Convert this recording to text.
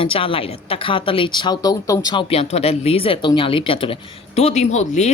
ကြလိုက်တယ်တခါတလေ6336ပြန်ထွက်တယ်43ညလေးပြန်ထွက်တယ်တို့ဒီမဟုတ်။